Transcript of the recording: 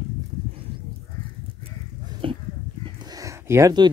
यार तू।